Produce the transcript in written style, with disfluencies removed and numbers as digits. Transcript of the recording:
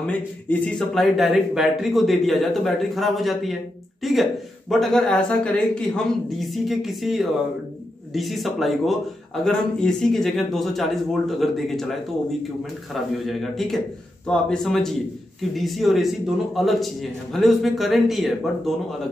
हमें AC supply direct battery को दे दिया जाए तो बैटरी खराब हो जाती है, ठीक है। बट अगर ऐसा करें कि हम डीसी के किसी डीसी सप्लाई को अगर हम एसी की जगह 240 वोल्ट अगर दे के चलाएं तो वो भी इक्विपमेंट खराब ही हो जाएगा, ठीक है। तो आप ये समझिए कि डीसी और एसी दोनों अलग चीजें हैं, भले उसमें करंट ही है बट दोनों अलग।